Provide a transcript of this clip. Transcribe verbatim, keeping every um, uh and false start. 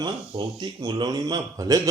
ભૌતિક મૂલવણીમાં ભલે.